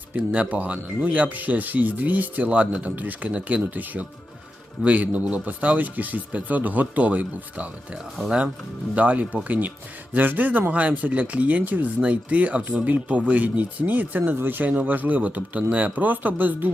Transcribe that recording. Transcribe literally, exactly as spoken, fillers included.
Непогано. Ну, я б ще шість тисяч двісті, ладно, там трішки накинути, щоб вигідно було поставочки, шість тисяч п'ятсот готовий був ставити, але далі поки ні. Завжди намагаємося для клієнтів знайти автомобіль по вигідній ціні, і це надзвичайно важливо, тобто не просто бездумно.